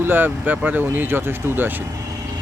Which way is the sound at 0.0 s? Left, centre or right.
Right.